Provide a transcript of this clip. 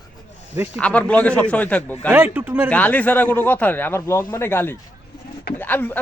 আমার ব্লগে সবসময় থাকবো। এই টুটু মেরে। গালি ছাড়া কোনো কথা নেই। আমার ব্লগ মানে গালি। আমি।